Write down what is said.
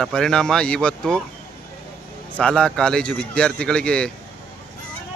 ಪರಿಣಾಮ ಇವತ್ತು ಶಾಲಾ ಕಾಲೇಜು ವಿದ್ಯಾರ್ಥಿಗಳಿಗೆ.